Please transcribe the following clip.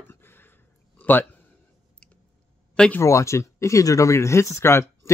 But thank you for watching. If you enjoyed, don't forget to hit subscribe.